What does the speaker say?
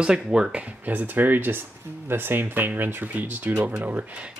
It's like work because it's very just the same thing, rinse, repeat, just do it over and over.